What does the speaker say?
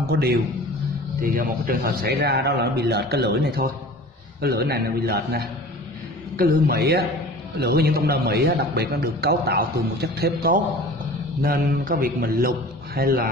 Có điều thì một cái trường hợp xảy ra đó là nó bị lệch cái lưỡi này thôi. Cái lưỡi này nó bị lệch nè. Cái lưỡi Mỹ á, lưỡi của những tông đơ Mỹ á, đặc biệt nó được cấu tạo từ một chất thép tốt, nên có việc mình lục hay là.